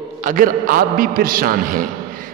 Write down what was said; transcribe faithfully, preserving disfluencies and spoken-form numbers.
अगर आप भी परेशान हैं।